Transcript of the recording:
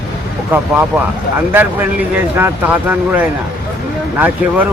ఒక పాప. అందరు పెళ్లి చేసిన తాతను కూడా అయినా నాకెవరు.